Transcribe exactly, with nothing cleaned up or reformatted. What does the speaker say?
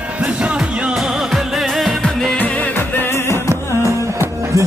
Dışarıya.